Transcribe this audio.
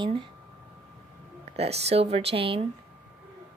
That silver chain.